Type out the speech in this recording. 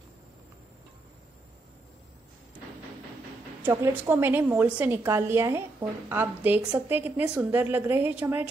Chocolates को मैंने mould से निकाल लिया है और आप देख सकते हैं कितने सुंदर लग रहे हैं हमारे।